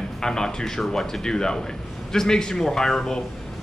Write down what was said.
I'm not too sure what to do that way. Just makes you more hireable.